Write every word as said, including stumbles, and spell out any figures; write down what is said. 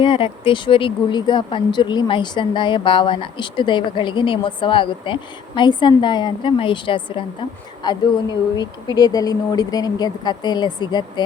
ರಕ್ತೇಶ್ವರಿ, ಗುಳಿಗ, ಪಂಜುರ್ಲಿ, ಮಹಿಷಂದಾಯ, ಭಾವನ ಇಷ್ಟು ದೈವಗಳಿಗೆ ನೇಮೋತ್ಸವ ಆಗುತ್ತೆ. ಮಹಿಷಂದಾಯ ಅಂದರೆ ಮಹಿಷಾಸುರ ಅಂತ. ಅದು ನೀವು ವಿಕಿಪೀಡಿಯಾದಲ್ಲಿ ನೋಡಿದರೆ ನಿಮಗೆ ಅದು ಕತೆ ಎಲ್ಲ ಸಿಗತ್ತೆ.